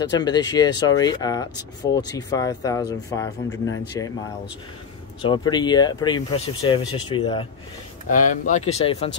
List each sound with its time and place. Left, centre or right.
0.2 s speech: centre
3.4 s speech: left
5.2 s speech: centre